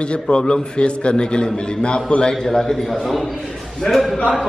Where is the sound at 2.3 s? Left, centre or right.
Centre.